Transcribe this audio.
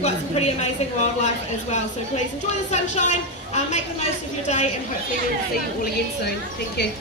Got some pretty amazing wildlife as well, so please enjoy the sunshine, make the most of your day, and hopefully we will see you all again soon. Thank you.